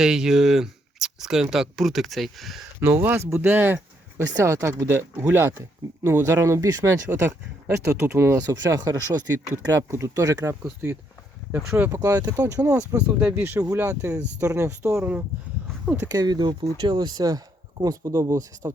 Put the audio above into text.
Цей, скажімо так, прутик цей. Но у вас буде ось ця отак буде гуляти. Ну, зараз воно більш-менш отак. Бачите, тут воно у нас взагалі хорошо стоїть, тут крепко, тут теж крепко стоїть. Якщо ви покладете тоньше, воно у вас просто буде більше гуляти з сторони в сторону. Ну, таке відео вийшло. Кому сподобалося, ставте.